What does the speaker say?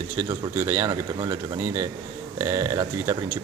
Il Centro Sportivo Italiano, che per noi la giovanile è l'attività principale.